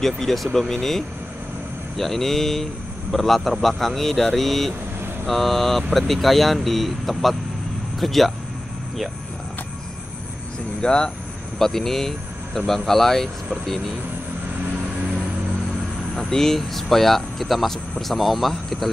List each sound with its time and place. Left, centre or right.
0.0 s speech: centre
10.8 s speech: left
11.5 s speech: centre
16.2 s speech: centre